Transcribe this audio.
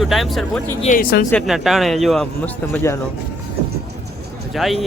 ટાઈમસર પહોંચી ગયા સનસેટના ટાણે. જો આમ મસ્ત મજાનો જાય.